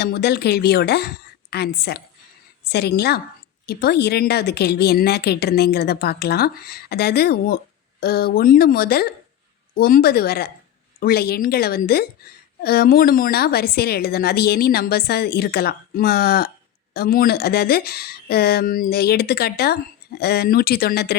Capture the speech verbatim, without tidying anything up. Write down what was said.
முதல் கேள்வியோட ஆன்சர். சரிங்களா? இப்போ இரண்டாவது கேள்வி என்ன கேட்டிருந்தேங்கிறத பார்க்கலாம். அதாவது ஒன்று முதல் ஒன்பது வரை உள்ள எண்களை வந்து மூணு மூணாக வரிசையில் எழுதணும். அது எனி நம்பர்ஸாக இருக்கலாம். மூணு, அதாவது எடுத்துக்காட்டாக நூற்றி தொண்ணூற்றி.